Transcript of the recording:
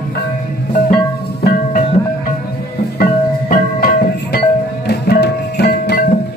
(no speech)